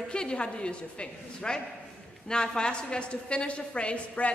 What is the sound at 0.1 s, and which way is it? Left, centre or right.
A woman's voice, centre.